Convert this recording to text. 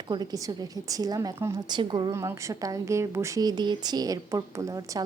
করে কিছু রেখেছিলাম। এখন হচ্ছে গরুর মাংসটা আগে বসিয়ে দিয়েছি, এরপর পোলাওর চাল।